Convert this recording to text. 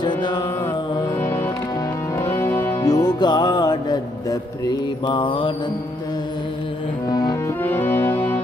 Yogananda Premananda.